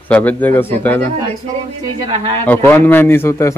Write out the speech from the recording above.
सबे जगह सुते था। चीज रहा है। और कौन में नहीं सुते?